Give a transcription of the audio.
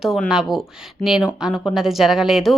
ఉన్నావు. నేను అనుకున్నది జరగలేదు.